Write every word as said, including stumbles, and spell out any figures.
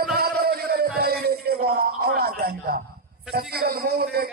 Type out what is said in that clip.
آؤنا چاہیدا۔ سچی گل منہ تے۔